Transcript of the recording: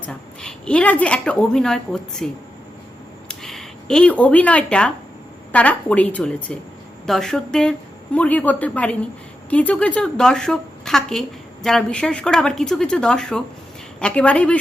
এরা যে একটা অভিনয় করছে, এই অভিনয়টা তারা করেই চলেছে, দর্শকদের মুরগি করতে পারেনি। কিছু কিছু দর্শক থাকে যারা বিশ্বাস করে, আবার কিছু কিছু দর্শক একেবারেই।